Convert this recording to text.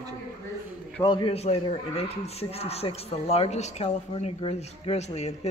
12 years later, in 1866, the largest California grizzly in